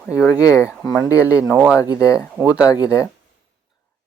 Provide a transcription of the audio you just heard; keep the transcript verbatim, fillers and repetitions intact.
ಇವರಿಗೆ ಮಂಡಿಯಲ್ಲಿ ನೋವಾಗಿದೆ, ಊತ ಆಗಿದೆ.